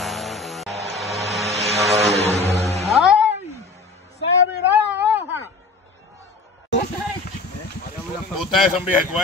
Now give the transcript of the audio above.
¡Ay! ¡Se viró la hoja! Ustedes son viejos.